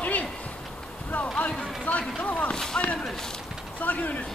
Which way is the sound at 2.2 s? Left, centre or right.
Left.